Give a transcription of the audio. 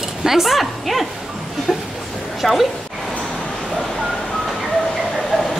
Nice. Not bad, yeah. Shall we?